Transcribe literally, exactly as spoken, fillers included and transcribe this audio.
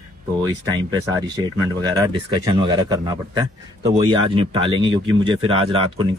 तो इस टाइम पे सारी स्टेटमेंट वगैरह डिस्कशन वगैरह करना पड़ता है, तो वही आज निपटा लेंगे, क्योंकि मुझे फिर आज रात को।